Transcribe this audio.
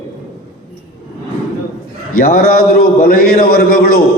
ಯಾರಾದರೂ ಬಲಹೀನ ವರ್ಗಗಳು.